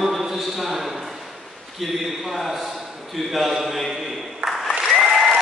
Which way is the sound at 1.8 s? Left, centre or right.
Centre.